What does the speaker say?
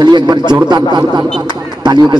चलिए एक बार जोरदार तालियों के।